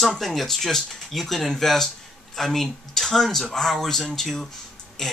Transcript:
Something that's just, you can invest, I mean, tons of hours into, and